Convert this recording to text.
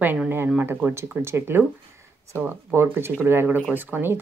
పైన ఉన్నాయన్నమాట గోరుచిక్కుడు చెట్లు. సో గోరుకు చిక్కుడుకాయలు కూడా కోసుకొని.